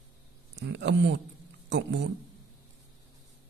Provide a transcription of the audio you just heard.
Âm 1 cộng 4.